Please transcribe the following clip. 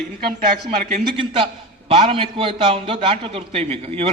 Income tax మనకి ఎందుకు ఇంత భారం ఎక్కువైతా ఉందో దాంట్లో దొరుకుతాయి మీకు.